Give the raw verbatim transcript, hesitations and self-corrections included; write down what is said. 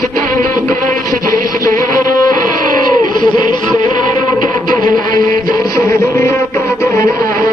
इस देश को यारो क्या कहना, ये देश है दुनिया का कहना।